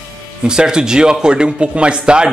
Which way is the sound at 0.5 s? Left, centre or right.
Centre.